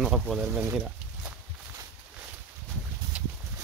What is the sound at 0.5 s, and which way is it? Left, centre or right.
Speech, right.